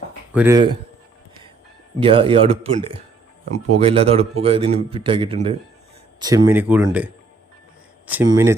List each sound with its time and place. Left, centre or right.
0.3 s a man's voice: centre
2.0 s a man's voice: centre
8.0 s a man's voice: centre